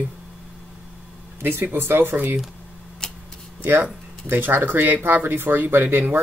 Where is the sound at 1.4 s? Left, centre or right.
Right.